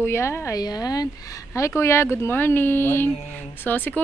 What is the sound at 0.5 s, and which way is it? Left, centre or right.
Speech, left.